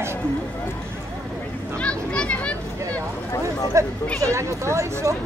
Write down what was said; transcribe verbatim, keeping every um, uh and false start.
Solange da ist schon.